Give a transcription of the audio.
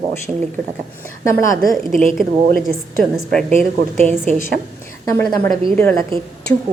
Washing ലിക്വിഡൊക്കെ. നമ്മളത് ഇതിലേക്ക് ഇതുപോലെ ജസ്റ്റ് ഒന്ന് സ്പ്രെഡ് ചെയ്ത് കൊടുത്തതിന് ശേഷം നമ്മൾ നമ്മുടെ വീടുകളിലൊക്കെ ഏറ്റവും